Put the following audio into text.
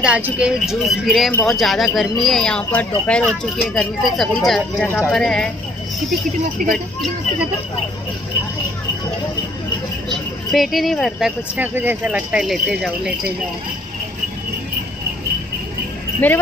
आ चुके हैं, juice P रहे हैं। बहुत ज़्यादा गर्मी है यहाँ पर, दोपहर हो चुकी है, गर्मी तो सभी जगह पर है। किती किती मस्ती करता, किती मस्ती करता। पेट ही नहीं भरता, कुछ ना कुछ ऐसा लगता है लेते जाओ लेते जाओ। मेरे।